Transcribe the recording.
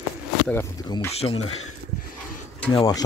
Telefon tylko mu ściągnę. Miała.